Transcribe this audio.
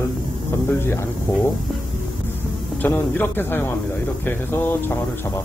건들지 않고 저는 이렇게 사용합니다. 이렇게 해서 장어를 잡아.